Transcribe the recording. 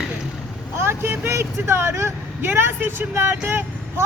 AKP iktidarı yerel seçimlerde.